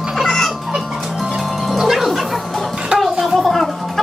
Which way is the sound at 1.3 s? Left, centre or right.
Centre.